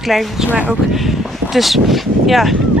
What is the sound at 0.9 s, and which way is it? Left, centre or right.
Speech, centre.